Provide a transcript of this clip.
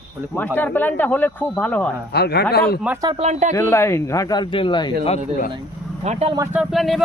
Master প্ল্যানটা হলে খুব ভালো হয়। আর ঘাটাল মাস্টার প্ল্যানটা কি? Train line, Ghatal train line. Ghatal master plan.